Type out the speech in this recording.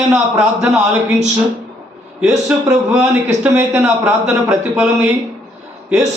నా ప్రార్థన ఆలకించు. యేసు ప్రభువా, నీకు ఇష్టమైతే నా ప్రార్థన ప్రతిఫలమి. యేసు.